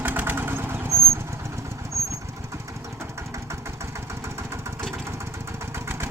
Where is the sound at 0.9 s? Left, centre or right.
Right.